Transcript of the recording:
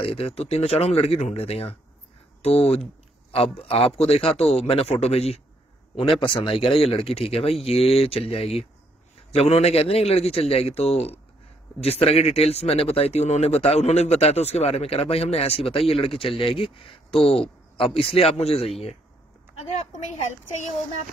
थे, तो तीनों चारों हम लड़की ढूंढ रहे थे यहाँ। तो अब आपको देखा तो मैंने फोटो भेजी, उन्हें पसंद आई, कह रहा ये लड़की ठीक है भाई, ये चल जाएगी। जब उन्होंने कह दिया ना ये लड़की चल जाएगी, तो जिस तरह की डिटेल्स मैंने बताई थी उन्होंने भी बताया था उसके बारे में, कह रहा भाई हमने ऐसी बताई ये लड़की चल जाएगी, तो अब इसलिए आप मुझे चाहिए। अगर आपको मेरी हेल्प चाहिए वो मैं।